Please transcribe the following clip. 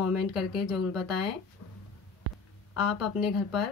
Comment करके ज़रूर बताएं। आप अपने घर पर।